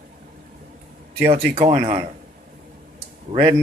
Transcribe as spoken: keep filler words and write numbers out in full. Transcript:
T L T Coin Hunter. Red.